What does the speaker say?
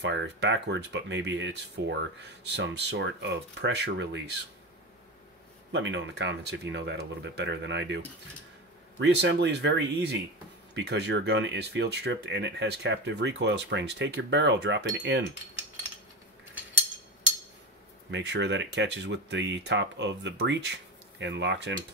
Fires backwards, but maybe it's for some sort of pressure release. Let me know in the comments if you know that a little bit better than I do. Reassembly is very easy because your gun is field stripped and it has captive recoil springs. Take your barrel, drop it in. Make sure that it catches with the top of the breech and locks in.